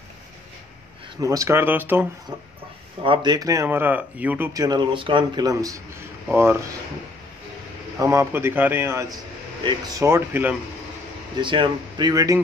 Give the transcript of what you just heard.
नमस्कार दोस्तों, आप देख रहे हैं हमारा YouTube channel मुस्कान फिल्म्स और हम आपको दिखा रहे हैं आज एक शॉर्ट फिल्म जिसे हम प्री वेडिंग।